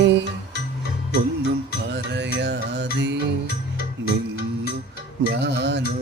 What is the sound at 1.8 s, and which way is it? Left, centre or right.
Music, right.